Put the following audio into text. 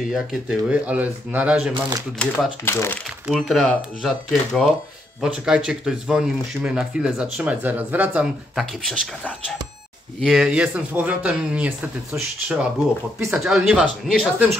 Jakie tyły, ale na razie mamy tu dwie paczki do ultra rzadkiego. Poczekajcie, ktoś dzwoni, musimy na chwilę zatrzymać, zaraz wracam. Takie przeszkadzacze. Jestem z powrotem, niestety coś trzeba było podpisać, ale nieważne, mniejsza z tym.